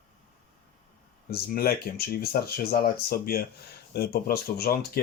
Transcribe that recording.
Z mlekiem, czyli wystarczy zalać sobie po prostu wrzątkiem.